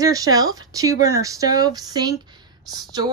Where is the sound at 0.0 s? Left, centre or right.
Centre.